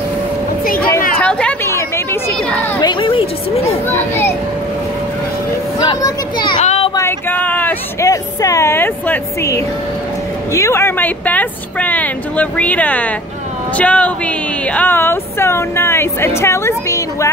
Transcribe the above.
Okay, tell Debbie, and maybe she can. Wait, wait, wait, just a minute. I love it. Oh, look at that. Oh my gosh. It says, let's see. You are my best friend, Larita. Jovi. Oh, so nice. Atel is being